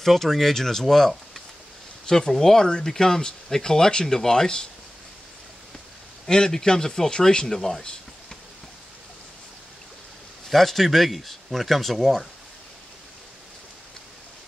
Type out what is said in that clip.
Filtering agent as well. So for water, it becomes a collection device and it becomes a filtration device. That's two biggies when it comes to water.